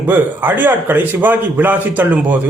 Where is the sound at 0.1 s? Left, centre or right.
Right.